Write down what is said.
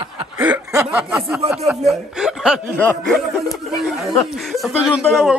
Ma ke 50 flor. Sta junta na bo.